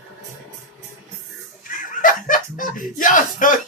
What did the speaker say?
Yo.